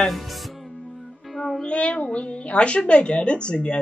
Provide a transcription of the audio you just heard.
I should make edits again.